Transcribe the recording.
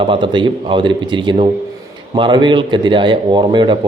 കഥാപാത്രത്തെയും അവതരിപ്പിച്ചിരിക്കുന്നു. മറവികൾക്കെതിരായ ഓർമ്മയുടെ.